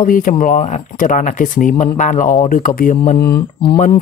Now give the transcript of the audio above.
វាចម្លងចរន្តអគ្គិសនីមិនបានល្អ ឬក៏វាមិន